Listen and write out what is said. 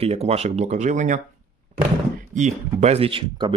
Як у ваших блоках живлення, і безліч кабелів.